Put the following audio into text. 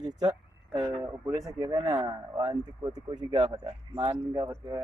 Jecha obboleessa kee kana waan xiqqoo xiqqoo ishii gaafadha. Maal gaafadha?